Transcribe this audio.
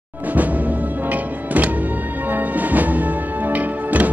(no speech)